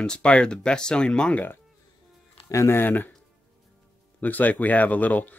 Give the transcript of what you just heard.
Inspired the best-selling manga. And then looks like we have a little